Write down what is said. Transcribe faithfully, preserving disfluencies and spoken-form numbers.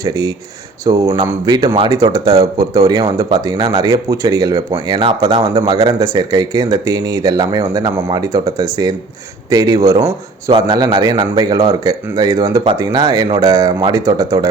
செடி. ஸோ நம் வீட்டு மாடி தோட்டத்தை பொறுத்தவரையும் வந்து பார்த்திங்கன்னா நிறைய பூச்செடிகள் வைப்போம். ஏன்னா அப்போ தான் வந்து மகரந்த சேர்க்கைக்கு இந்த தேனீ இதெல்லாமே வந்து நம்ம மாடி தோட்டத்தை சே தேடி வரும். ஸோ அதனால நிறைய நன்மைகளும் இருக்குது. இந்த இது வந்து பார்த்திங்கன்னா என்னோடய மாடி தோட்டத்தோட.